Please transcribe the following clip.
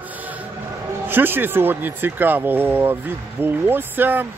Що ще сьогодні цікавого відбулося?